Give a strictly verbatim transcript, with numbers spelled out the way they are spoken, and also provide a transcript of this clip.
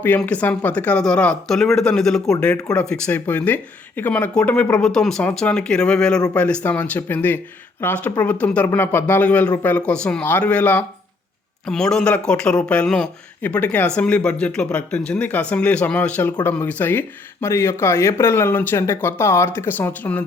PM Kisan పథకాల ద్వారా తొలి విడత నిధులకు డేట్ కూడా ఫిక్స్ అయిపోయింది. ఇక మన కూటమి ప్రభుత్వం సంవత్సరానికి ఇరవై వేల రూపాయలు ఇస్తామని చెప్పింది. రాష్ట్ర ప్రభుత్వం తరపున పద్నాలుగు వేల రూపాయల కోసం ఆరు వేల మూడు వందల కోట్ల రూపాయలను ఇప్పటికే అసెంబ్లీ బడ్జెట్లో ప్రకటించింది. ఇక అసెంబ్లీ సమావేశాలు కూడా ముగిశాయి. మరి ఈ యొక్క ఏప్రిల్ నెల నుంచి, అంటే కొత్త ఆర్థిక సంవత్సరం నుంచి.